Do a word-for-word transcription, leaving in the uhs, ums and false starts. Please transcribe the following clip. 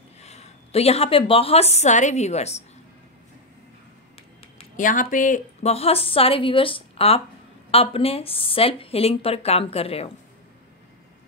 तो यहाँ पे बहुत सारे व्यूअर्स, यहाँ पे बहुत सारे व्यूअर्स आप अपने सेल्फ हीलिंग पर काम कर रहे हो।